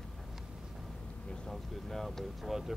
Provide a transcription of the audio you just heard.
I mean, it sounds good now, but it's a lot different.